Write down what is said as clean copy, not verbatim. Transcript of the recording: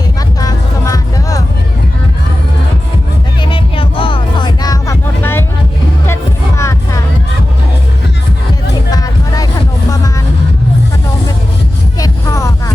วัดกลางกุสมานเด้อ แล้วที่แม่เพียวก็สอยดาวค่ะหมดไป70 บาทค่ะ70 บาทก็ได้ขนมประมาณ ขนม7ห่อค่ะ